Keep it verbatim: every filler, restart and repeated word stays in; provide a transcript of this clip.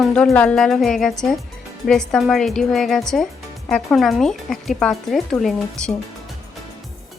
সুন্দর লাল লাল হয়ে গেছে, ব্রেস্তা আমার রেডি হয়ে গেছে। এখন আমি একটি পাত্রে তুলে নিচ্ছি।